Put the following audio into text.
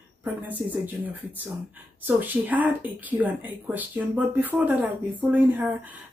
Pregnancy is a journey of its own. So she had a Q&A question, but before that, I've been following her.